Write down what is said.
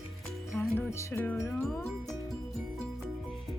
Ben de uçuruyorum.